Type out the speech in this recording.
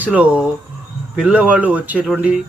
లో పిల్లవాళ్ళు వచ్చేటువంటి.